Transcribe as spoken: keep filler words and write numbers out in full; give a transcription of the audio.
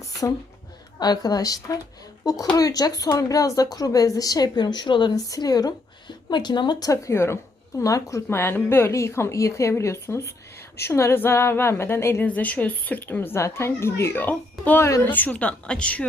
Arkadaşlar. Bu kuruyacak. Sonra biraz da kuru bezle şey yapıyorum. Şuralarını siliyorum. Makinama takıyorum. Bunlar kurutma yani böyle yıkam yıkayabiliyorsunuz. Şunlara zarar vermeden elinizle şöyle sürttüğümüz zaten gidiyor. Bu arada şuradan açıyorum.